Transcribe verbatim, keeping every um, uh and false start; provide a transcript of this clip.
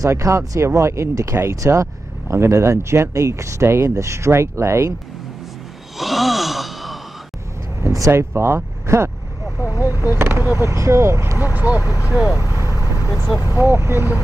I can't see a right indicator. I'm gonna then gently stay in the straight lane. And so far, huh. Up ahead there's a bit of a church. Looks like a church. It's a fork in the